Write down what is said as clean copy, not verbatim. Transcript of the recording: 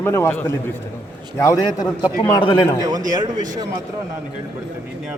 ಮನೆ ವಾಸದಲ್ಲಿದ್ವಿ ಸರ್. ಯಾವುದೇ ಥರದ ತಪ್ಪು ಮಾಡ್ದಲೇ ನಾವು. ಒಂದು ಎರಡು ವಿಷಯ ಮಾತ್ರ ನಾನು ಹೇಳ್ಬಿಡ್ತೇನೆ, ಇನ್ಯಾರು.